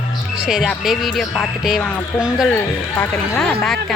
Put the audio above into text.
சரி, அப்படியே வீடியோ பார்த்துட்டே வாங்க. பொங்கல் பார்க்குறீங்களா? பேக்.